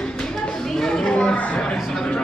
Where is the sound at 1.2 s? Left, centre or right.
Left.